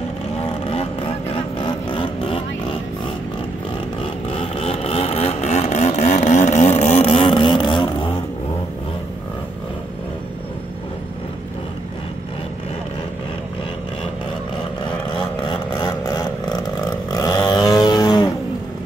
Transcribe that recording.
(no speech)